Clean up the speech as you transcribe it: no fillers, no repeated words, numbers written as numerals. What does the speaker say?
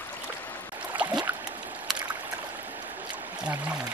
งามแฮง